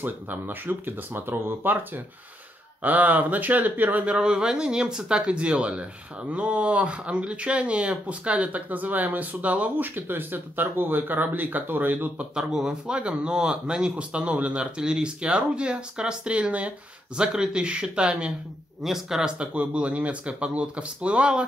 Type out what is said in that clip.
Там на шлюпке досмотровую партию. А в начале Первой мировой войны немцы так и делали. Но англичане пускали так называемые суда-ловушки, то есть это торговые корабли, которые идут под торговым флагом, но на них установлены артиллерийские орудия скорострельные, закрытые щитами. Несколько раз такое было, немецкая подлодка всплывала.